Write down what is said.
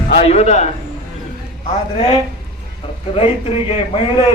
ಆ ಯೋಧ. ಆದರೆ ರೈತರಿಗೆ, ಮಹಿಳೆ.